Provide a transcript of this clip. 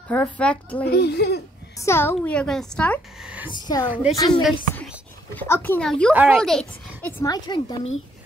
Perfectly. So we are gonna start. So this is the. Okay, now you hold it. It's my turn, dummy.